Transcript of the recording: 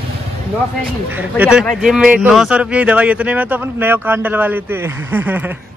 900 की रुपया जेब में। 900 रुपये की दवाई, इतने में तो अपन नया कान डलवा लेते।